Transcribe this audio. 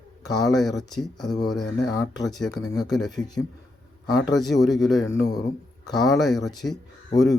കാള ഇറച്ചി അതുപോലെ തന്നെ ആട്ടിറച്ചിയൊക്കെ നിങ്ങൾക്ക് ലഭിക്കും. ആട്ടിറച്ചി 1 കിലോ 800-ഉം കാള ഇറച്ചി 1.